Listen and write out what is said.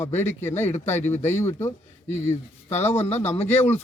ಬೇಡಿಕೆಯನ್ನು ಇಡ್ತಾ ಇದ್ದೀವಿ. ದಯವಿಟ್ಟು ಈ ಸ್ಥಳವನ್ನು ನಮಗೇ ಉಳಿಸ್.